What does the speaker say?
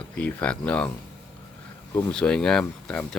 พี่ฝากน้อง คุ้มสวยงามตามธรร